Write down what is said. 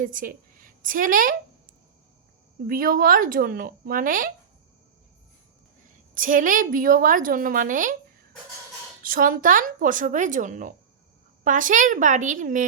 এসেছে। ছেলে বিয়োবার জন্য মানে, ছেলে বিয়োবার জন্য মানে সন্তান প্রসবের জন্য। পাশের বাড়ির মেয়ে।